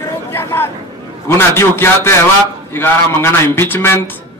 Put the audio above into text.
Buna Duke ateba igara mang'ana impeachment.